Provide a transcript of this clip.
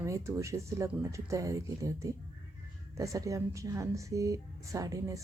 मी तुळशीच लग्नाची तयारी केली होती. त्यासाठी आम्ही छानशी साडी.